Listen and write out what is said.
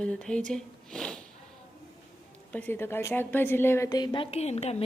બધું થઈ જાય. પછી તો કાલ શાકભાજી લેવા તો એ બાકી હે ને કામ.